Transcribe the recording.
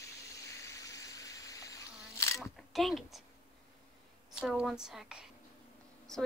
Come on, dang it. So one sec. So.